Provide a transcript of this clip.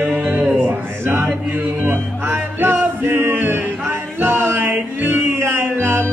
I love you. I love you. I love me. I love.